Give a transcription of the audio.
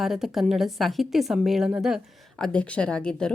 ಭಾರತ ಕನ್ನಡ ಸಾಹಿತ್ಯ ಸಮ್ಮೇಳನದ ಅಧ್ಯಕ್ಷರಾಗಿದ್ದರು.